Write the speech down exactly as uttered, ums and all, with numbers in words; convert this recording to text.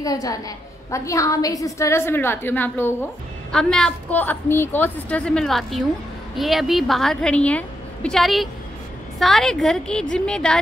घर जाना है। बाकी हाँ, मेरी सिस्टर से मिलवाती हूँ मैं आप लोगों को। अब मैं आपको अपनी एक और सिस्टर से मिलवाती हूँ। ये अभी बाहर खड़ी हैं बेचारी, सारे घर की जिम्मेदारी।